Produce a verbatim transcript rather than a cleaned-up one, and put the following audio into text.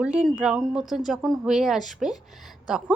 Golden brown মতন যখন হয়ে আসবে তখন।